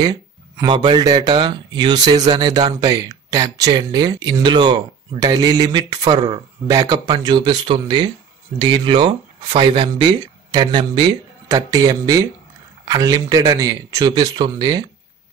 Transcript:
Mobile data usage అనే దానిపై tap చేయండి. ఇందులో daily limit for backup అని చూపిస్తుంది. దీనిలో 5 MB, 10 MB, 30 MB unlimited అని చూపిస్తుంది.